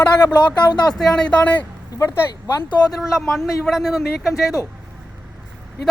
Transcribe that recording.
റോഡാകെ ബ്ലോക്കാവുന്ന അവസ്ഥയാണ്. ഇതാണ് ഇവിടുത്തെ വൻതോതിലുള്ള മണ്ണ് ഇവിടെ നിന്ന് നീക്കം ചെയ്തു.